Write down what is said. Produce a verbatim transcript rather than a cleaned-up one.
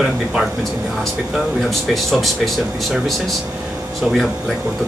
Departments in the hospital. We have spe- subspecialty services. So we have like orthopedic.